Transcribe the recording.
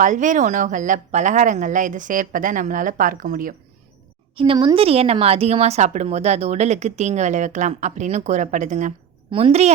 பல்வேறு உணவுகளில், பலகாரங்களில் இதை சேர்ப்பதை நம்மளால் பார்க்க முடியும். இந்த முந்திரியை நம்ம அதிகமாக சாப்பிடும்போது அது உடலுக்கு தீங்கு விளைவிக்கலாம் அப்படின்னு கூறப்படுதுங்க. முந்திரியை.